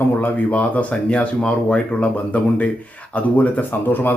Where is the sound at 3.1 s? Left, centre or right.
Left.